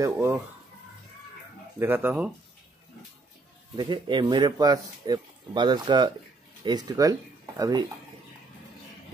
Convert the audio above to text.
वो दिखाता हूँ। देखिए ये मेरे पास बजाज का एचटी कॉइल अभी।